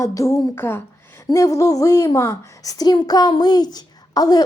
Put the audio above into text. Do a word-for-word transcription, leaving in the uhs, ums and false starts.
Думка невловима, стрімка мить, але.